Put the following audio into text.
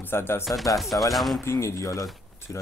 100% بحث اول همون ping دیگه. حالا.